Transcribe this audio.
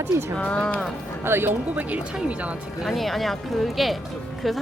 사진이 잘 아, 아, 나 영고백 1차임이잖아 지금. 아니 아니야. 그게 그.